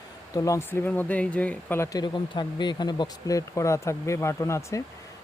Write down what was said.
তো লং স্লিভের মধ্যে এই যে কালারটা এরকম থাকবে, এখানে বক্স প্লেট করা থাকবে, বাটন আছে।